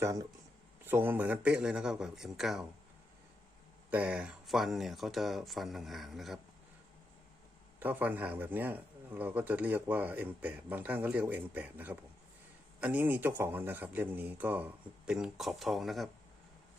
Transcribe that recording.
จะ ทรงมันเหมือนกันเป๊ะเลยนะครับกับ M9 แต่ฟันเนี่ยเขาจะฟันห่างๆนะครับ ถ้าฟันห่างแบบเนี้ยเราก็จะเรียกว่า M8 บางท่านก็เรียกว่า M8 นะครับผม อันนี้มีเจ้าของแล้วนะครับ เล่มนี้ก็เป็นขอบทองนะครับ